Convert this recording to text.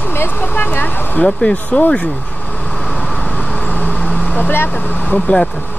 Meses pra pagar. Já pensou, gente? Completa? Completa.